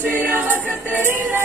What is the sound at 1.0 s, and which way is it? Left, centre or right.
Synthetic singing, right.